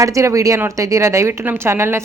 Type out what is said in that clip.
ಮಾಡ್ತೀರಾ ವಿಡಿಯೋ ನೋಡ್ತಾ ಇದ್ದೀರಾ, ದಯವಿಟ್ಟು ನಮ್ಮ ಚಾನಲ್ನ.